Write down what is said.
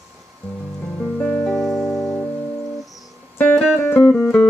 (no speech)